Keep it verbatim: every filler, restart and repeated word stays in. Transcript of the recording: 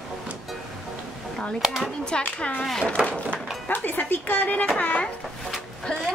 ต่อเลยค่ะลิ้นชักค่ะ ต้องติดสติกเกอร์ด้วยนะคะ พื้น